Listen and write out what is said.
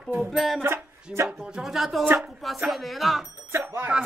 Problema de motor, já tô louco pra acelerar.